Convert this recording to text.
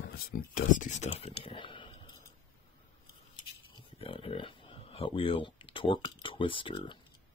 There's some dusty stuff in here. What we got here? Hot Wheel Torque Twister.